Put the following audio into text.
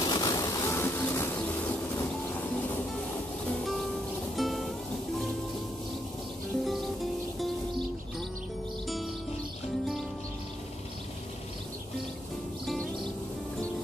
(no speech)